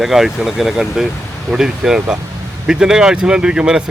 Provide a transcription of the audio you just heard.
കാഴ്ചകളൊക്കെ ഇങ്ങനെ കണ്ട് ഇവിടെ ഇരിക്കുകയാണ് കേട്ടോ. ബീച്ചിന്റെ കാഴ്ചകൾ കണ്ടിരിക്കുമ്പോൾ രസം.